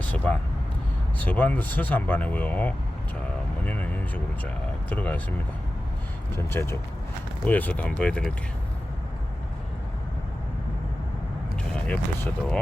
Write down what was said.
서반도 서산반이고요. 자, 무늬는 이런 식으로 쫙 들어가 있습니다. 전체적으로 위에서도 한번 보여드릴게요. 자, 옆에서도.